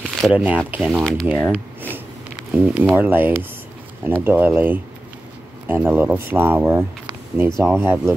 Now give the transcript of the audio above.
Just put a napkin on here, more lace, and a doily, and a little flower. And these all have little